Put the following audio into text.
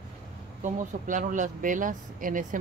Cómo soplaron las velas en ese